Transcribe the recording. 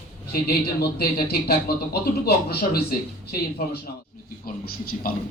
সেই ডেটের মধ্যে এটা ঠিকঠাক মতো কতটুকু অগ্রসর হয়েছে সেই ইনফরমেশন রাজনৈতিক কর্মসূচি পালন।